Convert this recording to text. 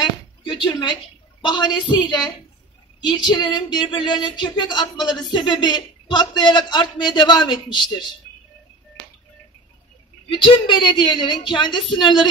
Götürmek bahanesiyle ilçelerin birbirlerine köpek atmaları sebebi patlayarak artmaya devam etmiştir. Bütün belediyelerin kendi sınırları